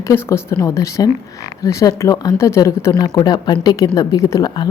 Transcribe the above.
కేసుకొస్తున్నావు దర్శన్? రిసార్ట్లో అంతా జరుగుతున్నా కూడా పంటి కింద బిగుతులు అలా.